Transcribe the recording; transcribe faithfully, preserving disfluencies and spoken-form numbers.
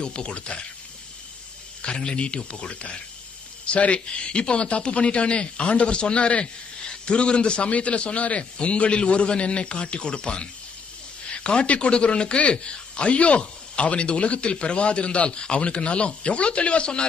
ஒப்பு கொடுத்தார். கரங்களை நீட்டி ஒப்பு கொடுத்தார். சரி, இப்ப அவன் தப்பு பண்ணிட்டானே, ஆண்டவர் சொன்னாரே, திருவிருந்து சமயத்துல சொன்னாரே, உங்களில் ஒருவன் என்னை காட்டி கொடுப்பான். காட்டி கொடுக்கிறவனுக்கு ஐயோ, அவன் இந்த உலகத்தில் பிறவாதிருந்தால் அவனுக்கு நலம். எவ்வளவு தெளிவா சொன்னார்.